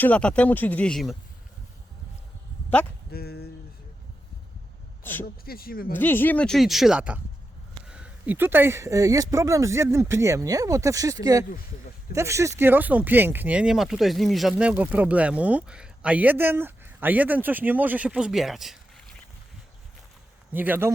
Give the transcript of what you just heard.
3 lata temu, czyli dwie zimy. Tak? No, dwie zimy mają. Dwie zimy, czyli 3 lata. I tutaj jest problem z jednym pniem, nie? Bo te wszystkie rosną pięknie, nie ma tutaj z nimi żadnego problemu, a jeden coś nie może się pozbierać. Nie wiadomo.